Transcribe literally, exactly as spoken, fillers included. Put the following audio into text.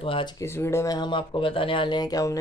तो आज की इस वीडियो में हम आपको बताने वाले हैं कि हमने।